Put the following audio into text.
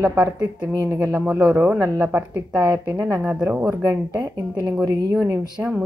ಪರ್ತಿತ್ತು ಮೀನುಗೆಲ್ಲ ಮೊಲೋರು ನಲ್ಲ ಪರ್ತಿತ್ತಾಯ ಪಿನ್ನೆ ನಂಗೆ ಅದ್ರ 1 ಗಂಟೆ ಇಂತಿಲಿಂಗ ഒരു 20 ನಿಮಿಷ.